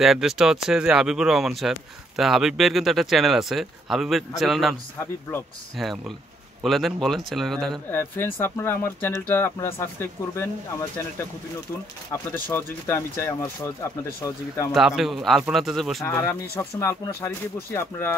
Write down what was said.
অ্যাড্রেসটা হচ্ছে যে হাবিবুর রহমান স্যার। তা হাবিব ভাইয়ের কিন্তু একটা চ্যানেল আছে, হাবিবের চ্যানেল নাম হাবিব ব্লগস। হ্যাঁ বলে দেন, বলেন চ্যানেলের কথা। ফ্রেন্ডস, আপনারা আমার চ্যানেলটা আপনারা সাবস্ক্রাইব করবেন। আমার চ্যানেলটা খুবই নতুন, আপনাদের সহযোগিতা আমি চাই, আপনাদের সহযোগিতা আমার। তা আপনি আলপনাতে যে বসেন, আর আমি সবসময় আলপনা শাড়ি দিয়ে বসি, আপনারা।